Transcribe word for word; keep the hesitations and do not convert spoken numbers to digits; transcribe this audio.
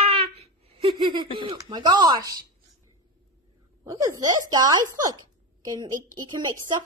Oh my gosh. Look at this, guys. Look. You can make, you can make stuff.